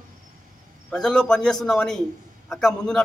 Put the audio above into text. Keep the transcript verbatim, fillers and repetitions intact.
ప్రజల్లో పనిచేస్తున్నామని అక్క ముందు.